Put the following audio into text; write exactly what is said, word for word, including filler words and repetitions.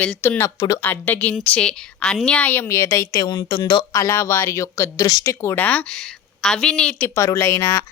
వెళ్తున్నప్పుడు అడ్డగించే అన్యాయం ఏదైతే ఉంటుందో అలా వారి యొక్క దృష్టి కూడా అవినీతి పరులైన.